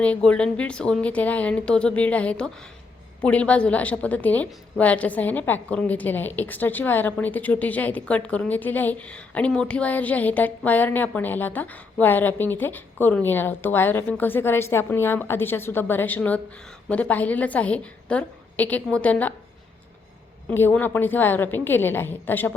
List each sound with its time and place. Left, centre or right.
0.0 s a woman's voice: centre
20.5 s a woman's voice: centre